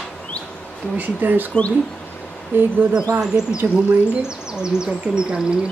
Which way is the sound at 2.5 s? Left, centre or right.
Right.